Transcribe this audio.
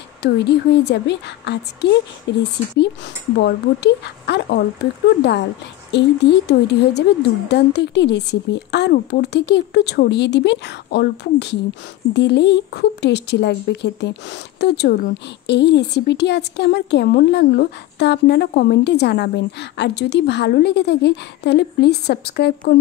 তৈরি হয়ে যাবে আজকে রেসিপি বরবটি আর অল্প একটু ডাল, এই দিয়েই তৈরি হয়ে যাবে দুর্দান্ত একটি রেসিপি। আর উপর থেকে একটু ছড়িয়ে দিবেন অল্প ঘি, দিলেই খুব টেস্টি লাগবে খেতে। তো চলুন, এই রেসিপিটি আজকে আমার কেমন লাগলো তা আপনারা কমেন্টে জানাবেন। আর যদি ভালো লেগে থাকে তাহলে প্লিজ সাবস্ক্রাইব করুন।